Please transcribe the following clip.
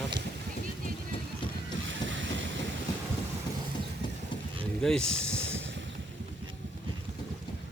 Ayan guys.